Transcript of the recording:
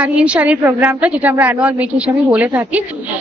শাড়ির প্রোগ্রামটা, যেটা আমরা অ্যানুয়াল মিট হিসাবে বলে থাকি।